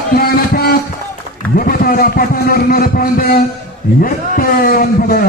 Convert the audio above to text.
Line attack. Yuvathara പട്ടാനൂരിന് ഒരു point. 8-9.